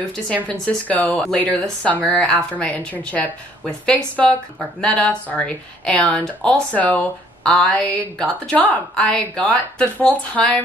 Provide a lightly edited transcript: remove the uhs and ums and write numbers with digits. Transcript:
Moved to San Francisco later this summer after my internship with Facebook, or Meta, sorry, and also I got the job. I got the full-time